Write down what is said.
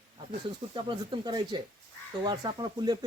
आपली संस्कृती आपल्याला जतन करायची आहे. तो वारसा आपल्याला पुढल्या.